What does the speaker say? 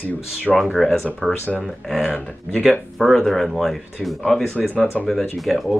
You stronger as a person, and you get further in life too. Obviously, it's not something that you get over.